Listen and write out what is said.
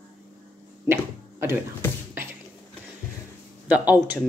Now, I'll do it now. Okay. The Ultum